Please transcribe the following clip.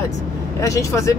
É a gente fazer